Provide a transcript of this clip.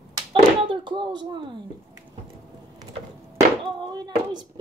Another clothesline. Oh, and now he's